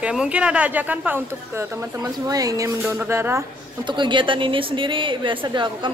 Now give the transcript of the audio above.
Oke, mungkin ada ajakan Pak untuk teman-teman semua yang ingin mendonor darah. Untuk kegiatan ini sendiri biasa dilakukan.